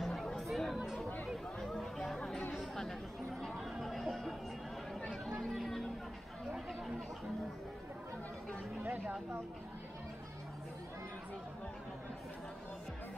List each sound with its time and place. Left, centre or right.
0.0 s chatter: centre
0.7 s chatter: centre
1.2 s chatter: centre
3.7 s music: centre
5.0 s chatter: centre
5.5 s a sound: centre
8.8 s a sound: right